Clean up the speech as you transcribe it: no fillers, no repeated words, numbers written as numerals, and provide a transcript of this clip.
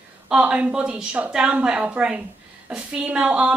Our own body shot down by our brain, a female arm.